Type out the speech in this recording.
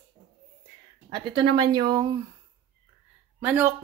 At ito naman yung manok.